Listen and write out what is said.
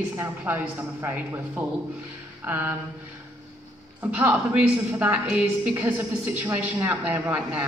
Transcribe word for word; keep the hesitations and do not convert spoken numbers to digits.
Is now closed, I'm afraid. We're full. Um, and part of the reason for that is because of the situation out there right now.